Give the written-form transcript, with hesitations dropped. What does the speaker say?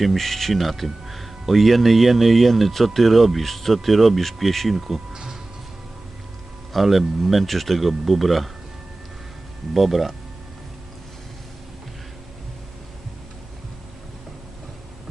Mści na tym. O jeny, jeny, jeny, co ty robisz? Co ty robisz, piesinku? Ale męczysz tego bubra. Bobra.